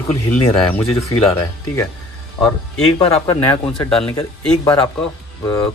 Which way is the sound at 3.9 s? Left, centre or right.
Centre.